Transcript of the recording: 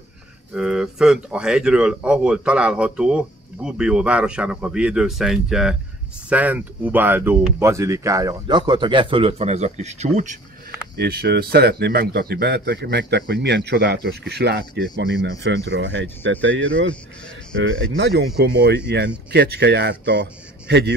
Fönt a hegyről, ahol található Gubbio városának a védőszentje, Szent Ubaldo bazilikája. Gyakorlatilag e fölött van ez a kis csúcs, és szeretném megmutatni nektek, hogy milyen csodálatos kis látkép van innen föntről a hegy tetejéről. Egy nagyon komoly ilyen kecskejárta hegyi